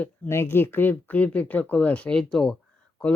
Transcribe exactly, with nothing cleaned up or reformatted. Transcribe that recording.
на яких кріп, кріпляться колеса. І то.